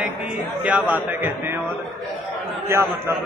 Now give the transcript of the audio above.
कि क्या बात है कहते हैं और क्या मतलब।